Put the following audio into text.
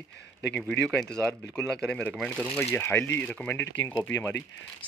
लेकिन वीडियो का इंतज़ार बिल्कुल ना करें, मैं रिकमेंड करूँगा। ये highly recommended king copy हमारी।